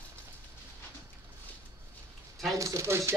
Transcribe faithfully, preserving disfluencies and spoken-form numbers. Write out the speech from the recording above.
Titus, the first chapter.